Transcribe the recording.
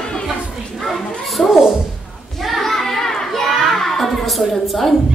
So. Aber was soll dann sein?